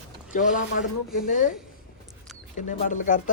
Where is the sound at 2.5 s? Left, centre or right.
Left.